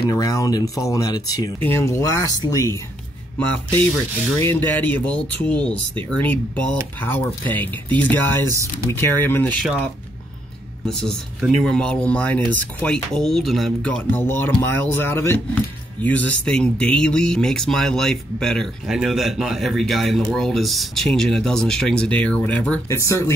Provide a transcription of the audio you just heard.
Around and falling out of tune. And lastly, my favorite, the granddaddy of all tools, the Ernie Ball PowerPeg. These guys, we carry them in the shop. This is the newer model. Mine is quite old and I've gotten a lot of miles out of it. Use this thing daily, makes my life better. I know that not every guy in the world is changing a dozen strings a day or whatever. It certainly